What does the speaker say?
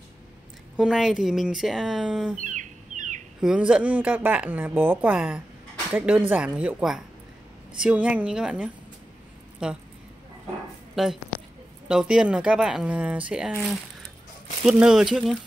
Hôm nay thì mình sẽ hướng dẫn các bạn bó quà một cách đơn giản và hiệu quả, siêu nhanh như các bạn nhé. Rồi. Đây, đầu tiên là các bạn sẽ tuốt nơ trước nhé.